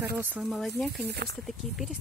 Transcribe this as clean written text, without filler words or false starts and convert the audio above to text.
Рослый молодняк, они просто такие перистые.